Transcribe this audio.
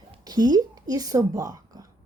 Кіт і собака.